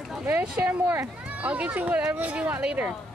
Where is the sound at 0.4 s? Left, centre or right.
Right.